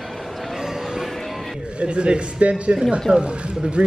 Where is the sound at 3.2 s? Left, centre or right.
Right.